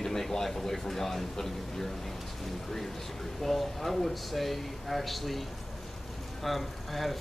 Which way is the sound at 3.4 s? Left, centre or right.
Centre.